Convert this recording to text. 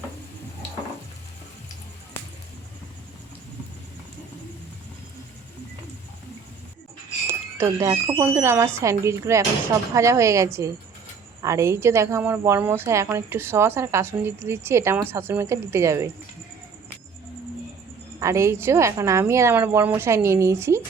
তো দেখো বন্ধুরা, আমার স্যান্ডউইচগুলো এখন সব ভাজা হয়ে গেছে। আর এই যে দেখো আমার বরমশাই এখন একটু সস আর কাসুন্দি দিতে দিচ্ছে, এটা আমার শাশুড়িমাকে দিতে যাবে। আর এই যে এখন আমি আর আমার বরমশাই নিয়ে নিয়েছি।